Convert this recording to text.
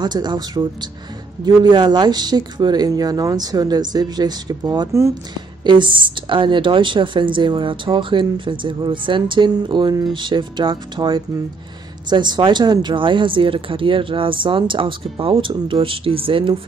Ausruht. Julia Leischik wurde im Jahr 1970 geboren, ist eine deutsche Fernsehmoderatorin, Fernsehproduzentin und Chefredakteurin. Seit 2003 hat sie ihre Karriere rasant ausgebaut und durch die Sendung.